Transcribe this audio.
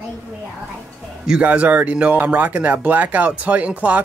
You guys already know I'm rocking that blackout Titan clock.